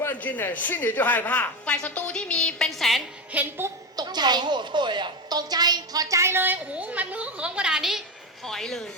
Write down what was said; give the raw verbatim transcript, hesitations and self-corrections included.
万军呢，心里就害怕， ฝ่ายศัตรูที่มีเป็นแสนเห็นปุ๊บตกใจ 往后退呀。 ตกใจถอดใจเลยโอ้โหมันฮึกเหิมขนาดนี้ถอยเลย。